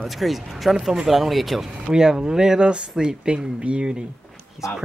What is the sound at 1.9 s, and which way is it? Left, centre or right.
Speech, centre.